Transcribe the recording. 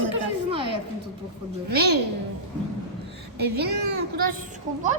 Я не знаю, як він тут походив. Він кудись сховався.